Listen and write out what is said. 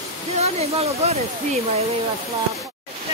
Ti one malo gore snimaj, Lila Slapa.